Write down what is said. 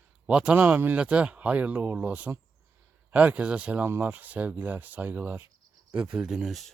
Vatana ve millete hayırlı uğurlu olsun. Herkese selamlar, sevgiler, saygılar. Öpüldünüz.